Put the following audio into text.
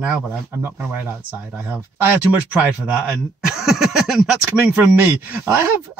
Now, but I'm not going to wear it outside. I have too much pride for that, and that's coming from me. I have.